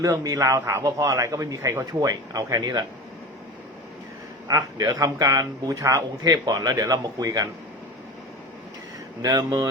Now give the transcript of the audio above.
เรื่องมีราวถามว่าเพราะอะไรก็ไม่มีใครเขาช่วย เอาแค่นี้แหละ อ่ะเดี๋ยวทำการบูชาองค์เทพก่อนแล้วเดี๋ยวเรามาคุยกัน นะโม